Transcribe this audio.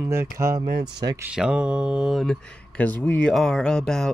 In the comment section, because we are about